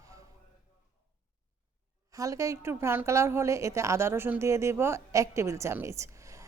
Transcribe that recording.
হালকা একটু brown colour হলে এতে আদা রসুন দিয়ে দিব 1 টেবিল চামচ।